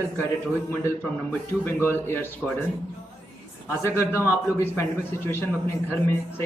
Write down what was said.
Cadet Rohit Mandal from number 2 Bengal Air Squadron. आशा करता हूँ आप लोग इस पैंडेमिक सिचुएशन में अपने घर में सही।